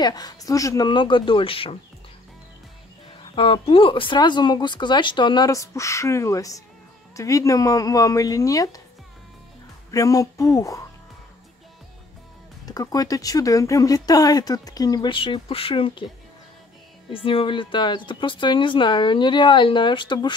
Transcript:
Служит намного дольше. Сразу могу сказать, что она распушилась. Это видно вам или нет? Прямо пух. Это какое-то чудо, он прям летает, тут такие небольшие пушинки из него вылетают. Это просто, я не знаю, нереально, чтобы